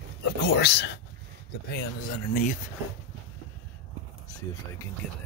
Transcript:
Of course, the pan is underneath. Let's see if I can get it.